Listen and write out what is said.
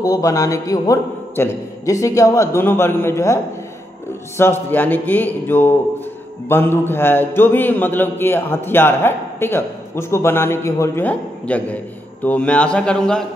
को बनाने की ओर चले, जिससे क्या हुआ, दोनों वर्ग में जो है शस्त्र यानी कि जो बंदूक है, जो भी मतलब कि हथियार है, ठीक है, उसको बनाने की ओर जो है जग गए। तो मैं आशा करूंगा।